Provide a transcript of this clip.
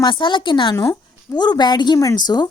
ಮಸಾಲಕ್ಕೆ ನಾನು 3 ಬ್ಯಾಡಗಿ ಮೆಣಸು,